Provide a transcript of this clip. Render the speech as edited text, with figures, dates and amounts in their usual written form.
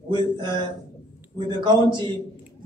With the county.